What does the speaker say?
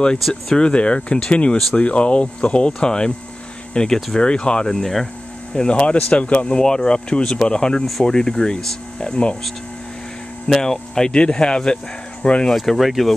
It through there continuously the whole time, and it gets very hot in there. And the hottest I've gotten the water up to is about 140 degrees at most. Now, I did have it running like a regular